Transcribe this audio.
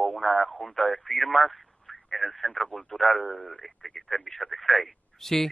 Una junta de firmas en el Centro Cultural que está en Villa Tesei. Sí.